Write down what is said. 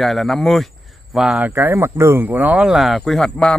Dài là 50 và cái mặt đường của nó là quy hoạch 3.